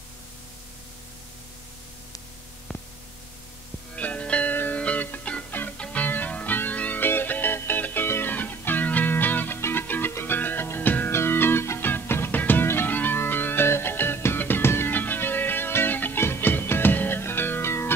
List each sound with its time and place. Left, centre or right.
2.7 s static: centre
3.9 s music: centre; by 17.9 s left